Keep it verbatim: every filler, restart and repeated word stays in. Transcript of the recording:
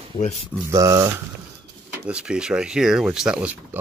With the this piece right here, which that was